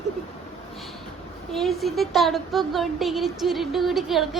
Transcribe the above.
ഏസിന്റെ തണുപ്പും കൊണ്ട് ഇങ്ങനെ ചുരുണ്ടുകൂടി കിടക്ക.